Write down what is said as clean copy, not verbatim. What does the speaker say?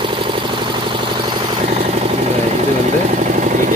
இது வந்து.